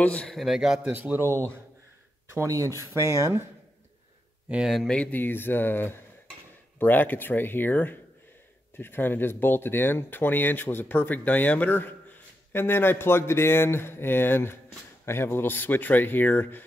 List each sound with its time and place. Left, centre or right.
0.0 s a man's voice: centre
0.3 s a man's voice: centre
0.8 s a man's voice: right
2.3 s speech: right
4.5 s speech: centre
4.8 s a man's voice: centre
5.1 s speech: left